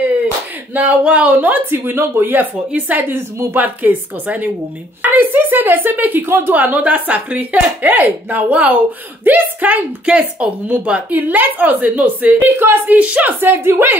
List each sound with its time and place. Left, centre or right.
0.7 s speech: right
13.4 s speech: right